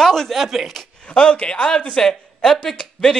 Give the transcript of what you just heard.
That was epic. Okay, I have to say, epic video.